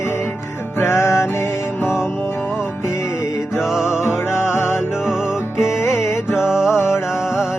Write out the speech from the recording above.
প্রাণে মম কে জড়ালো, কে জড়ালো।